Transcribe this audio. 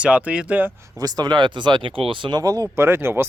йде, виставляєте заднє колесо на валу, переднє у вас.